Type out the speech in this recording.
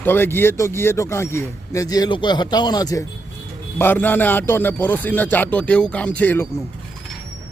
તો હવે ગીએ તો ગીએ તો કાં ગીએ? ને જે એ લોકોએ હટાવવાના છે, બહારનાને આટો ને પડોશીને ચાટો, તેવું કામ છે એ લોકોનું.